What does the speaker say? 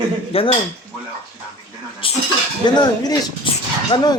Ganon. Ganon, bilis. Ganon.